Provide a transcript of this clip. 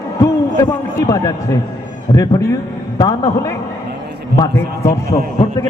2 এবং কি বাজাচ্ছে রেফারি, তা না হলে মাঠে দর্শক প্রত্যেকে।